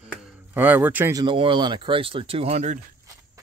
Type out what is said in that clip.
All right, we're changing the oil on a Chrysler 200.